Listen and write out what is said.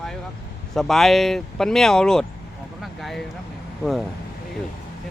สบายปันแมวเอาโลด ออกกำลังกายครับเนี่ย เออ นี่